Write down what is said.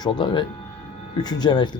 oldular ve üçüncü emekli.